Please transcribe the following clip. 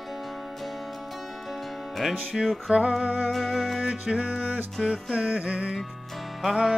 And she'll cry just to think I